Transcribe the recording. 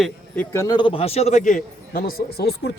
ಈ ಕನ್ನಡದ ಭಾಷೆದ ಬಗ್ಗೆ, ನಮ್ಮ ಸಂಸ್ಕೃತಿ.